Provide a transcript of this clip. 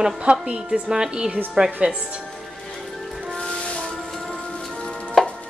When a puppy does not eat his breakfast.